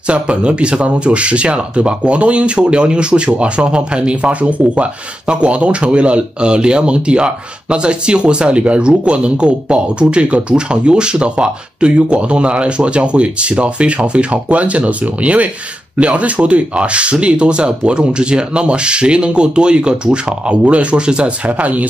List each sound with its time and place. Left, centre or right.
0.0 s speech: right
21.5 s speech: right